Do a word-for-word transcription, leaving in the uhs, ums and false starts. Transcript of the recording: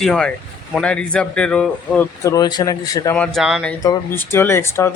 হয়, মনে হয় রিজার্ভ ডে রয়েছে নাকি সেটা আমার জানা নেই, তবে বৃষ্টি হলে এক্সট্রা।